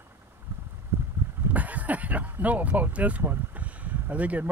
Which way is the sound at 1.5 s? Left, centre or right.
Right.